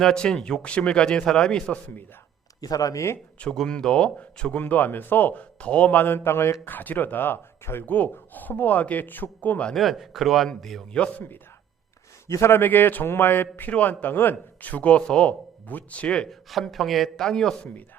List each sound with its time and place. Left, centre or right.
0.0 s speech: centre
2.6 s speech: left
3.5 s a man's voice: centre
9.7 s speech: centre
11.0 s a man's voice: left
16.5 s speech: centre